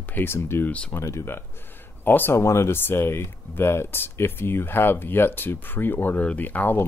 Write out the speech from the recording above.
Pay some dues when I do that. Also, I wanted to say that if you have yet to pre-order the album